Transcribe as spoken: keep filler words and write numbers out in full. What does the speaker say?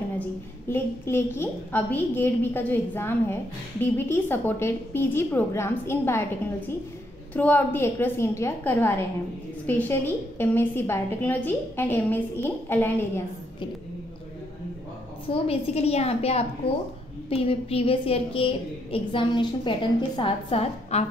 ले, लेकिन अभी गेट बी का जो एग्ज़ाम है, D B T supported P G programs in biotechnology throughout the across India करवा रहे हैं, specially M S C biotechnology and M S C in allied areas के लिए। सो basically यहाँ पे आपको प्रीवियस ईयर के एग्जामिनेशन पैटर्न के साथ साथ आप।